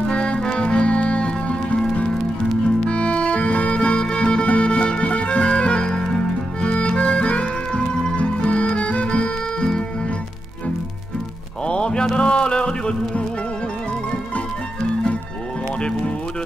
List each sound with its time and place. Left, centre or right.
0.1 s music: left
2.9 s music: left
11.6 s a sound: left